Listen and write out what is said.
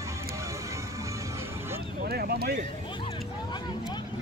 Vamos ahí.